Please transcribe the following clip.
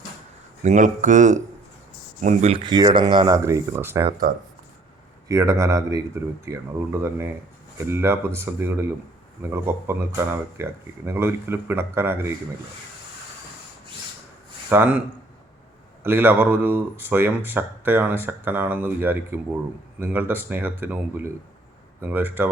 നിങ്ങൾക്ക് മുൻപിൽ കീഴടങ്ങാൻ ആഗ്രഹിക്കുന്ന, സ്നേഹത്താൽ കീഴടങ്ങാൻ ആഗ്രഹിക്കുന്നൊരു വ്യക്തിയാണ്. അതുകൊണ്ട് തന്നെ എല്ലാ പ്രതിസന്ധികളിലും നിങ്ങൾക്കൊപ്പം നിൽക്കാൻ ആ വ്യക്തി ആഗ്രഹിക്കുന്നു. നിങ്ങളൊരിക്കലും പിണക്കാൻ ആഗ്രഹിക്കുന്നില്ല. താൻ അല്ലെങ്കിൽ അവർ ഒരു സ്വയം ശക്തയാണ്, ശക്തനാണെന്ന് വിചാരിക്കുമ്പോഴും നിങ്ങളുടെ സ്നേഹത്തിന് മുമ്പിൽ, നിങ്ങളെ.